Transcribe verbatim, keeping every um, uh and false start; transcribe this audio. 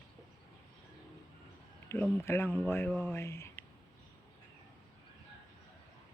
ลมกำลังวอยๆ